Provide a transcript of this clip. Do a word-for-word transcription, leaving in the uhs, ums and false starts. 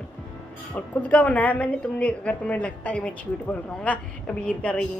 और खुद का बनाया मैंने। तुमने अगर तुम्हें लगता है मैं झूठ बोल रहा हूँ, कबीर का रही।